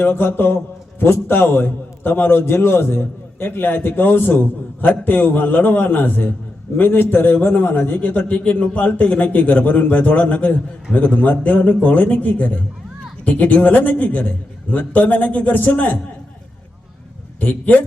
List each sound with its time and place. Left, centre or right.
0.0 s a man's voice: left
17.4 s a man's voice: left